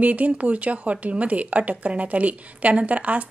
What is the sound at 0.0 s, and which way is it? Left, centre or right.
Speech, right.